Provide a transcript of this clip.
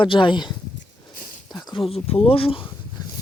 Заваджає. Так, розу положу.